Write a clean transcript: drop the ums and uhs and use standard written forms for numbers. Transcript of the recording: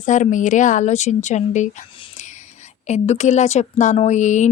Sir మీరే ఆలోచించండి. ఎందుకు ఇలా చెప్తున్నానో.